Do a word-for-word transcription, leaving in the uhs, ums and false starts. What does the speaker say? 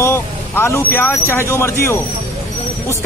आलू, प्याज, चाहे जो मर्जी हो, उसका।